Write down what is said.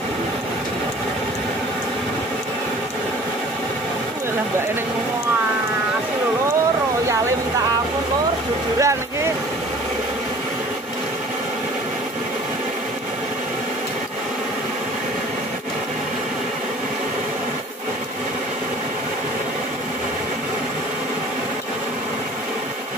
Lah mbak eneng nguasi lho lur, royale minta ampun lur, jujuran iki.